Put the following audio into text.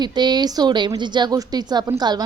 ते सोडे म्हणजे ज्या गोष्टीचं आपण कालवण.